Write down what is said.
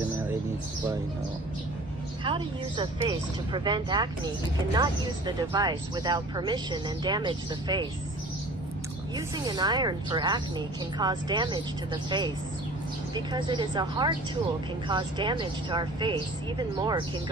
Channel ini supaya How to use a face to prevent acne. You cannot use the device without permission and damage the face. Using an iron for acne can cause damage to the face. Because it is a hard tool, can cause damage to our face even more can go.